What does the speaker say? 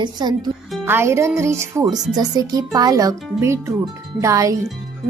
Iron rich foods जसे की पालक, बीटरूट, डाळी.